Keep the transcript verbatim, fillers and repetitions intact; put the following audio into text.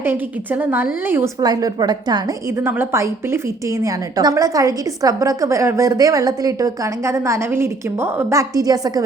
എനിക്ക് കിച്ചണിൽ നല്ല യൂസ്ഫുൾ ആയിട്ടുള്ള ഒരു പ്രൊഡക്റ്റാണ് ഇത്. നമ്മൾ പൈപ്പിൽ ഫിറ്റ് ചെയ്യുന്നതാണ് കേട്ടോ. നമ്മൾ കഴുകിയിട്ട് സ്ക്രബ്ബറൊക്കെ വെറുതെ വെള്ളത്തിലിട്ട് വെക്കുകയാണെങ്കിൽ അത് നനവിലിരിക്കുമ്പോൾ ബാക്ടീരിയാസ് ഒക്കെ.